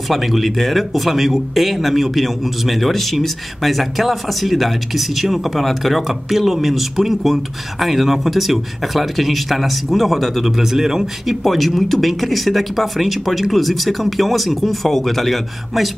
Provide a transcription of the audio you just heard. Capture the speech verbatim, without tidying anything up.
O Flamengo lidera, o Flamengo é, na minha opinião, um dos melhores times, mas aquela facilidade que se tinha no Campeonato Carioca, pelo menos por enquanto, ainda não aconteceu. É claro que a gente está na segunda rodada do Brasileirão e pode muito bem crescer daqui pra frente, pode inclusive ser campeão assim, com folga, tá ligado? Mas